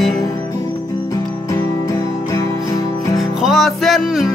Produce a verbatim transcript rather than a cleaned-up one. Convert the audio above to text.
ขอเส้น